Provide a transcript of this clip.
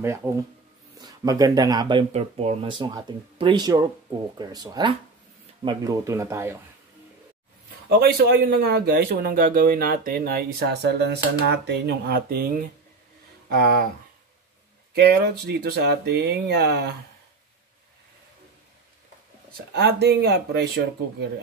Kung maganda nga ba yung performance ng ating pressure cooker. So, magluto na tayo. Okay, so ayun na nga guys. Unang gagawin natin ay isasalansan natin yung ating carrots dito sa ating pressure cooker.